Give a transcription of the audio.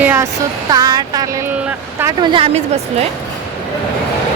हे असं ताट आलेलं, ताट म्हणजे आम्हीच बसलोय.